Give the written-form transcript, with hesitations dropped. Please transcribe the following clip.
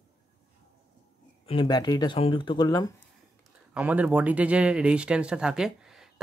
আমি ব্যাটারিটা সংযুক্ত করলাম। আমাদের বডিতে যে রেজিস্ট্যান্সটা থাকে।